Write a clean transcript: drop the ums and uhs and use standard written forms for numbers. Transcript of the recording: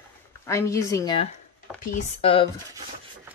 I'm using a piece of